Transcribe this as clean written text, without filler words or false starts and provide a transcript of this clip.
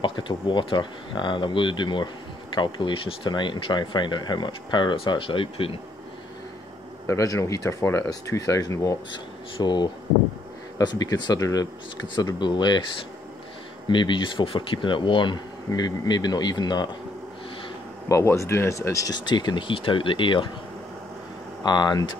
Bucket of water, and I'm going to do more calculations tonight and try and find out how much power it's actually outputting. The original heater for it is 2000 watts, so this would be considerably less. Maybe useful for keeping it warm, maybe not even that. But what it's doing is it's just taking the heat out of the air and